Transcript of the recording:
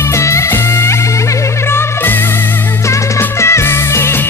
មិនព្រម។